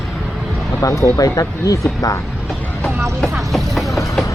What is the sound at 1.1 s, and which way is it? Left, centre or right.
Speech, left.